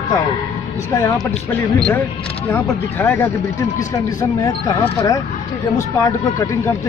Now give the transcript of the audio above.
हो। इसका यहाँ पर डिस्प्ले यूनिट है, यहाँ पर दिखाया गया कि विक्टिम किस कंडीशन में है, कहाँ पर है। हम उस पार्ट को कटिंग करते।